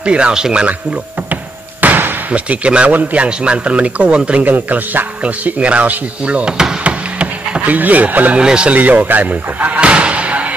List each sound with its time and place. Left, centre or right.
0.0 s speech: right
1.3 s basketball bounce: right
2.3 s speech: right
5.2 s speech: right
6.8 s a sound: right
8.4 s speech: centre
8.7 s speech: right